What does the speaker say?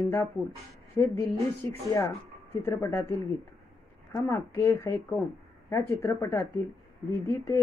गेंदा फूल हे दिल्ली सिक्स या चित्रपटातील गीत. हम आपके है कौन या चित्रपटातील दीदी.